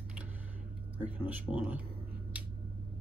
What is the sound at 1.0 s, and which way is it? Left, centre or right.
Speech, centre.